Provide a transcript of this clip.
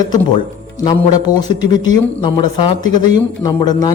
എത്തുമ്പോൾ നമ്മുടെ പോസിറ്റിവിറ്റിയും നമ്മുടെ സാത്വികതയും നമ്മുടെ